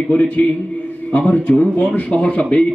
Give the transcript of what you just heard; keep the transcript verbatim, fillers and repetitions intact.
করেছি। আমার যৌবন সহসা।